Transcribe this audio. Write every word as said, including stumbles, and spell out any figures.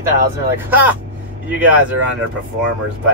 thousand. They're like, ha, you guys are underperformers, but